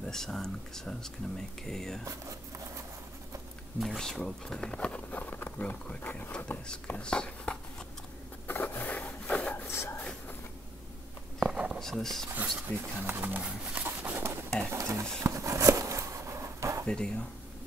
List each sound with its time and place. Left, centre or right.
0.0 s speech: centre
3.8 s speech: centre
8.5 s scrape: left
9.7 s a sound: left
11.5 s a sound: centre
11.8 s speech: centre
12.4 s speech: right
14.7 s a sound: right
16.8 s speech: centre